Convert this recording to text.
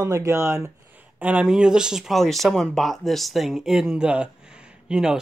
On the gun. And I mean, you know, this is probably someone bought this thing in the, you know,